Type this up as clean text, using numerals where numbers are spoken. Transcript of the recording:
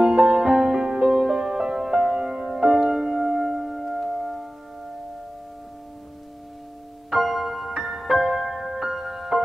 (no speech)